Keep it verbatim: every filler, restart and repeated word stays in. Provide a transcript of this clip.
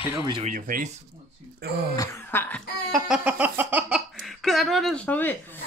Don't be showing your face. Because I don't want to show it.